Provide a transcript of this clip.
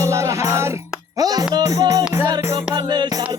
গলার হার, কালো বউ যার কপালে।